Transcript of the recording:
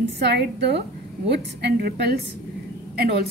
Inside the woods and repels and also.